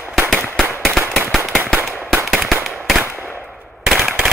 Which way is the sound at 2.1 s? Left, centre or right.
Centre.